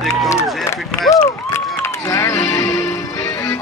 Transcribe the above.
Dick Combs entry, Glasgow, Kentucky. Irony.